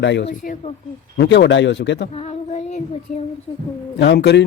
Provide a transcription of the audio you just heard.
ડાયો છું? હું કેવો ડાયો છું કેતો? આમ કરીને પછી આમ શું? આમ કરીને.